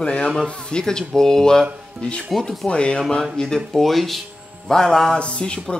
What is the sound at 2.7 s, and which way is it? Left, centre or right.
Speech, left.